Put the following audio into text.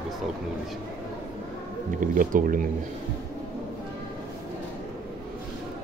Столкнулись неподготовленными.